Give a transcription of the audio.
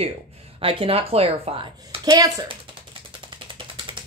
I cannot clarify. Cancer.